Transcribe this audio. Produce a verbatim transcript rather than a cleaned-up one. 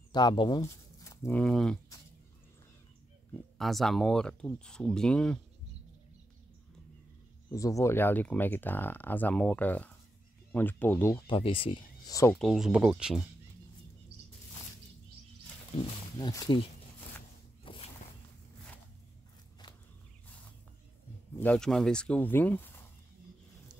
Tá bom. Hum, as amoras tudo subindo. Depois eu vou olhar ali como é que tá as amoras onde podou, para ver se soltou os brotinhos. Aqui. Da última vez que eu vim,